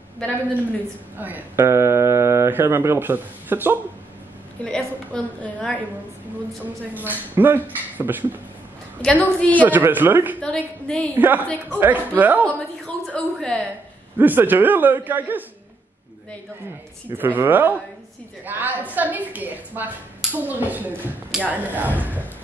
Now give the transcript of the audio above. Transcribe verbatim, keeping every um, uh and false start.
Ik ben daar binnen een minuut. Oh ja. Uh, ga je mijn bril opzetten? Zet ze op. Ik lijk echt op een, een raar iemand. Ik wil niets anders zeggen, maar... Nee, dat is best goed. Ik heb nog die... Dat is best leuk. Dat ik... Nee, Ja, dat ik ook echt wel? Met die grote ogen. Dus dat je heel leuk, kijk eens. Nee, dat ziet er Ik vind het wel. echt niet uit. Het ziet er Ja, het staat niet verkeerd, maar zonder is leuker. Ja, inderdaad.